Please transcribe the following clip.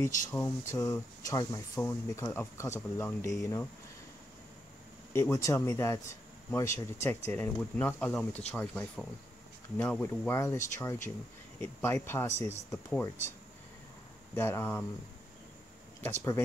Reached home to charge my phone because of a long day, you know, it would tell me that moisture detected and it would not allow me to charge my phone. Now with wireless charging, it bypasses the port that's preventing.